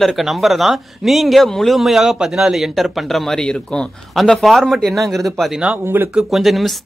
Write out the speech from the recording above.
இருக்க நம்பரை தான் நீங்க முழுமையாக பார்த்தீங்கன்னா அதில் என்டர் பண்ற மாதிரி இருக்கும். அந்த ஃபார்மட் என்னங்கிறது பார்த்தீங்கன்னா உங்களுக்கு கொஞ்சம் நிமிஷம்.